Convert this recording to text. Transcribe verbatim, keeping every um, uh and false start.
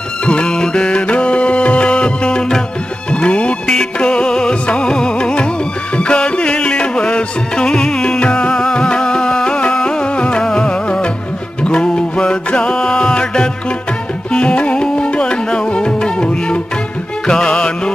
గుండెలోతున గూటి కోసం కదిలి వస్తున్నా, గువ్వజాడకు మూవ నవ్వులు కాను.